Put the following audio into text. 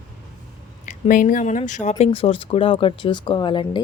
మెయిన్గా మనం shopping source కూడా ఒకటి చూసుకోవాలండి.